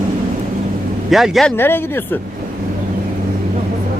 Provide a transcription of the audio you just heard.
Gel gel, nereye gidiyorsun?